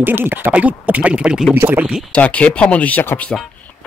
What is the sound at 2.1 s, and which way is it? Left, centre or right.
Speech, left.